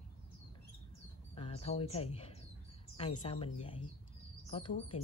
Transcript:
Thôi thì ai sao mình vậy, có thuốc thì.